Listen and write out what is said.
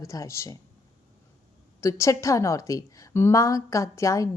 થાય છે. તો છઠ્ઠા નોરતે મા કાત્યાયની.